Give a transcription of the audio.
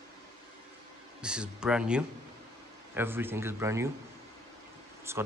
This is brand new. Everything is brand new. It's got